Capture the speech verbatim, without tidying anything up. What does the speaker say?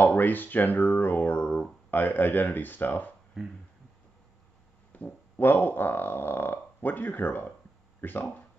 Race, gender, or identity stuff. Mm-hmm. Well, uh, what do you care about? Yourself?